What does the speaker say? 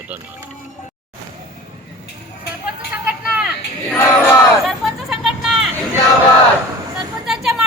धन्यवाद. सरपंच संघटना, सरपंच संघटना, सरपंचांच्या.